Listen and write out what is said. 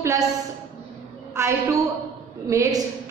Plus I2 makes.